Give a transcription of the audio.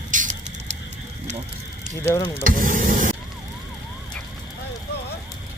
ఈ డ్రైవర్ అనుకుంటా.